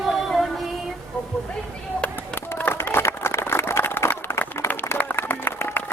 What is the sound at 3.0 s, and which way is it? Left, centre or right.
Run, left.